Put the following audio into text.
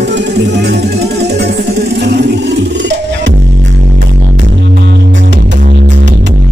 The dream of clarity.